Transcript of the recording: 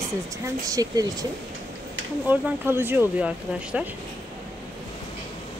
Hem çiçekler için hem oradan kalıcı oluyor arkadaşlar.